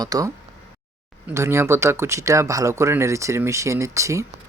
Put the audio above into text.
মতো। ধনিয়া পাতা কুচিটা ভালো করে নেড়েচেড়ে মিশিয়ে নিচ্ছি।